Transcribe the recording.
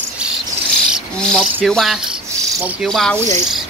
1,3 triệu, 1,3 triệu quý vị.